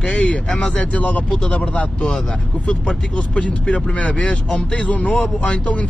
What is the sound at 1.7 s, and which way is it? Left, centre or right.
Speech, left.